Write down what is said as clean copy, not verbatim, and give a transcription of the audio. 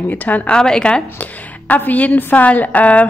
Getan, aber egal. Auf jeden Fall.